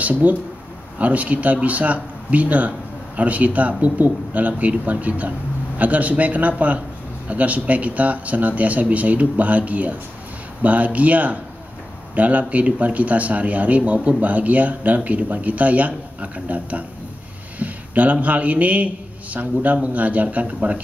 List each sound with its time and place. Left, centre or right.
0.0 s speech: right